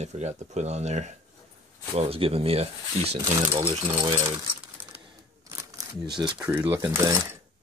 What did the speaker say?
They forgot to put on there, as well as giving me a decent handle. There's no way I would use this crude looking thing.